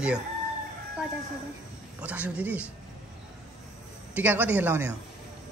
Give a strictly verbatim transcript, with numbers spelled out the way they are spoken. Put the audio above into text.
दियो? पचास रुपियाँ। पचास रुपियाँ दिदिस्? टिका कतिखेर लाउने हो?